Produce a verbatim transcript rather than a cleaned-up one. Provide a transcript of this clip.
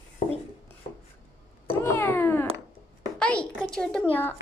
Ya. Ay, kaçırdım ya.